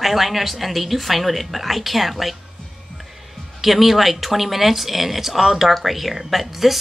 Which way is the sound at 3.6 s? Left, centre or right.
Centre.